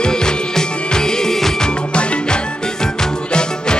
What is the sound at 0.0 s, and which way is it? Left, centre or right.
Music, centre.